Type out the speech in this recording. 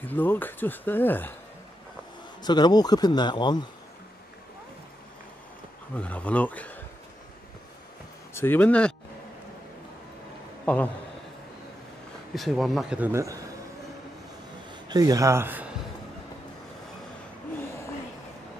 Look, just there. So I'm going to walk up in that one. We're going to have a look. See you in there? Hold on. You see one knackered in a minute. Here you have.